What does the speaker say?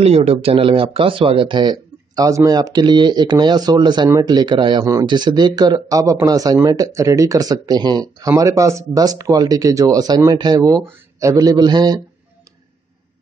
YouTube channel में आपका स्वागत है। आज मैं आपके लिए एक नया सोल्ड असाइनमेंट लेकर आया हूं, जिसे देखकर आप अपना असाइनमेंट रेडी कर सकते हैं। हमारे पास बेस्ट क्वालिटी के जो असाइनमेंट हैं वो अवेलेबल हैं।